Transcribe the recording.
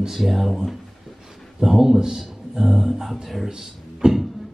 Seattle, and the homeless out there is.